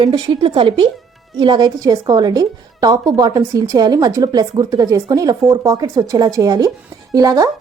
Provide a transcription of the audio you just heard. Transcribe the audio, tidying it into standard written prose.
రెండు షీట్లు కలిపి ఇలాగైతే చేసుకోవాలండి. Top bottom seal చేయాలి, మధ్యలో ప్లస్ గుర్తుగా చేసుకొని ఇలా 4 పాకెట్స్ వచ్చేలా చేయాలి. ఇలాగా.